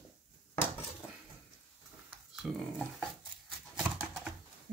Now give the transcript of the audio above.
So.